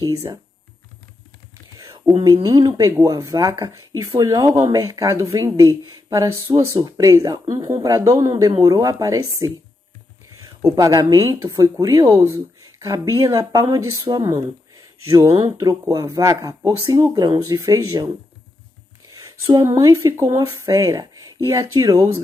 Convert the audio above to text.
Riqueza. O menino pegou a vaca e foi logo ao mercado vender. Para sua surpresa, um comprador não demorou a aparecer. O pagamento foi curioso, cabia na palma de sua mão. João trocou a vaca por 5 grãos de feijão. Sua mãe ficou uma fera e atirou os